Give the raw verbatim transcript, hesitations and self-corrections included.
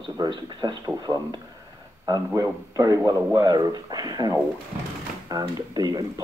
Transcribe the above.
It's a very successful fund, and we're very well aware of how and the